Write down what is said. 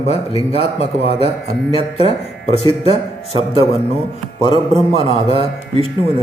ಲಿಂಗಾತ್ಮಕವಾದ ಅನ್ಯತ್ರ ಪ್ರಸಿದ್ಧ ಶಬ್ದವನ್ನು ಪರಬ್ರಹ್ಮನಾದ ವಿಷ್ಣುವಿನ.